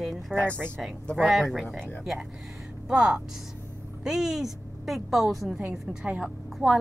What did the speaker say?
In for everything. The right way round, yeah. But these big bowls and things can take up quite